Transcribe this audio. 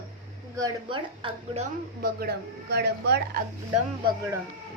गडबड अगडम बगडम, गडबड अगडम बगडम.